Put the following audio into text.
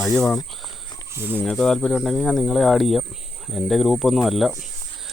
ഭാഗ്യമാണ്. ഇത് നിങ്ങൾക്ക് താല്പര്യം ഉണ്ടെങ്കിൽ ഞാൻ നിങ്ങളെ ആഡ് ചെയ്യാം. എന്റെ ഗ്രൂപ്പൊന്നും അല്ല.